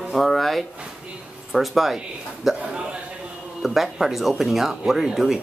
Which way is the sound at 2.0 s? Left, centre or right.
Centre.